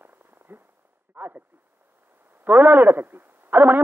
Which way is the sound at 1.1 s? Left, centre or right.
Right.